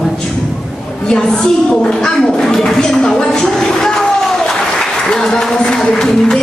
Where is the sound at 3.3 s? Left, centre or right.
Centre.